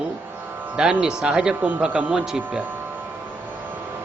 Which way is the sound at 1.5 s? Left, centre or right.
Right.